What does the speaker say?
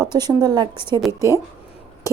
কত সুন্দর লাগছে দেখতে।